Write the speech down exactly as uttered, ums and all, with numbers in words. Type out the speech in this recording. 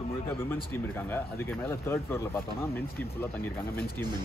முழுக்க women's team இருக்காங்க. அதுக்கு மேலே தேர்ட் ஃப்ளோரில் பார்த்தோம்னா மென்ஸ் டீம் ஃபுல்லாக தங்கியிருக்காங்க. Men's team.